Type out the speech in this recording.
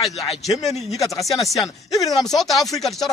Germany, nyika dzakasiyana siyana, even kana muSouth Africa tichitaura.